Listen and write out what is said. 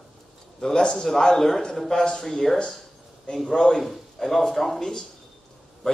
The lessons that I learned in the past 3 years in growing a lot of companies by